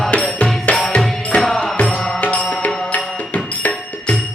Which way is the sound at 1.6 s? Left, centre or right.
Left.